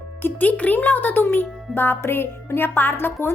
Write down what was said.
किती क्रीम लावता तुम्ही, बापरे. पण या पार्थला कोण?